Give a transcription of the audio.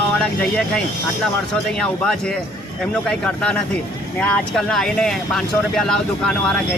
વાળા જઈએ કંઈ, આટલા વર્ષોથી અહીંયા ઊભા છે, એમનું કંઈ કરતા નથી. ને આજકાલના આવીને 500 રૂપિયા લાવ દુકાનવાળા કહે.